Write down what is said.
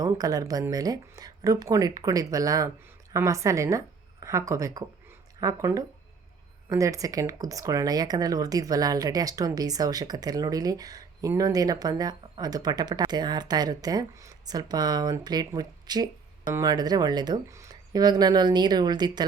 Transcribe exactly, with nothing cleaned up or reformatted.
Brown colour ಬಂದಮೇಲೆ ರುಬ್ಕೊಂಡು ಇಟ್ಕೊಂಡಿದ್ವಲ್ಲ ಆ ಮಸಾಲೆನ ಹಾಕ್ಕೋಬೇಕು. ಹಾಕ್ಕೊಂಡು ಒಂದೆರಡು ಸೆಕೆಂಡ್ ಕುದಿಸ್ಕೊಳ್ಳೋಣ, ಯಾಕಂದರೆ ಅಲ್ಲಿ ಹುರಿದಿದ್ವಲ್ಲ ಆಲ್ರೆಡಿ, ಅಷ್ಟೊಂದು ಬೇಯಿಸೋ ಅವಶ್ಯಕತೆ ಇಲ್ಲ. ನೋಡಿ ಇಲ್ಲಿ ಇನ್ನೊಂದು ಏನಪ್ಪ ಅಂದರೆ ಅದು ಪಟ ಪಟ ಹಾರ್ತಾ ಇರುತ್ತೆ. ಸ್ವಲ್ಪ ಒಂದು ಪ್ಲೇಟ್ ಮುಚ್ಚಿ ಮಾಡಿದ್ರೆ ಒಳ್ಳೆಯದು. ಇವಾಗ ನಾನು ಅಲ್ಲಿ ನೀರು ಉಳಿದಿತ್ತಲ್ಲ.